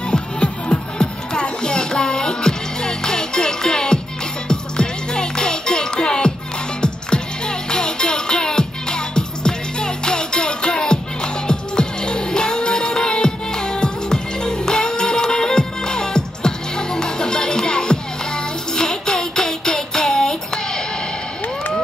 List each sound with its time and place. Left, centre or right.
0.1 s music: left